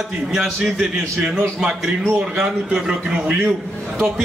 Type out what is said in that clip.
Μια σύνδεση ενός μακρινού οργάνου του Ευρωκοινοβουλίου, το οποίο